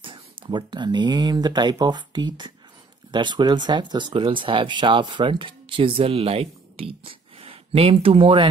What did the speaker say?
What name the type of teeth that squirrels have? The squirrels have sharp front chisel-like teeth. Name two more.